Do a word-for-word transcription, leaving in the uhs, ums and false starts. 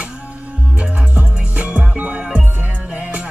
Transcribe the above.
I only sing about what I'm feeling.